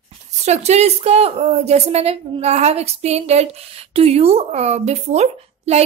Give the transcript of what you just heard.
Structure इसका जैसे मैंने I have explained it to you before. Like.